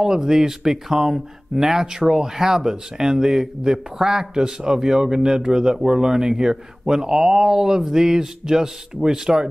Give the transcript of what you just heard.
All of these become natural habits, and the practice of Yoga Nidra that we're learning here. When all of these just, we start